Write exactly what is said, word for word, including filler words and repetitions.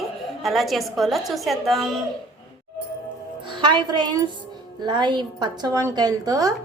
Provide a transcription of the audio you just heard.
ఎలా చేసుకోవాలో చూసేద్దాం. హాయ్ ఫ్రెండ్స్, ఇలా ఈ పచ్చ వంకాయలతో.